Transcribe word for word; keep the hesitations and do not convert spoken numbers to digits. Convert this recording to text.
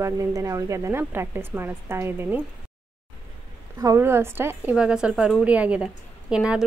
ಇವಾಗಲಿಂದನೇ ಅವಳಿಗೆ ಅದನ್ನು ಪ್ರಾಕ್ಟೀಸ್ ಮಾಡಿಸ್ತಾ ಇದ್ದೀನಿ. ಅವಳು ಅಷ್ಟೇ ಇವಾಗ ಸ್ವಲ್ಪ ರೂಢಿಯಾಗಿದೆ. ಏನಾದರೂ.